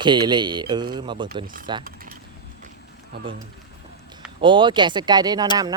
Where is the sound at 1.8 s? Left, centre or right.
Right.